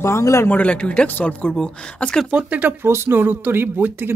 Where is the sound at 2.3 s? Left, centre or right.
Right.